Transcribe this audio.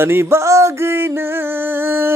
Ani bagwi nwng.